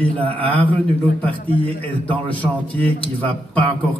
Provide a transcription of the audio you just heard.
À Haren, une autre partie est dans le chantier qui va pas encore.